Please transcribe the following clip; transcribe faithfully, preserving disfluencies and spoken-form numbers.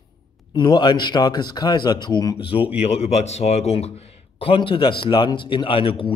Nur ein starkes Kaisertum, so ihre Überzeugung, konnte das Land in eine gute